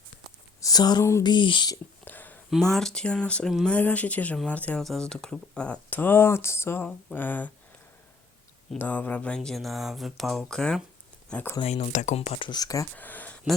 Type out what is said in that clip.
Zarąbiście. Martial, mega się cieszę. Martial od razu do klubu. A to co? Dobra, będzie na wypałkę. Na kolejną taką paczuszkę.